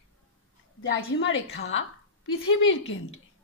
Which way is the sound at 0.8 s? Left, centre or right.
Left.